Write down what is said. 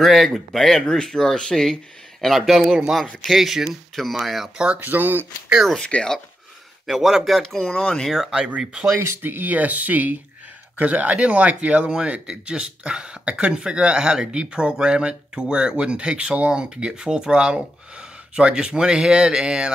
Greg with Bad Rooster RC, and I've done a little modification to my Park Zone Aeroscout. Now what I've got going on here, I replaced the ESC because I didn't like the other one. It just, I couldn't figure out how to deprogram it to where it wouldn't take so long to get full throttle. So I just went ahead and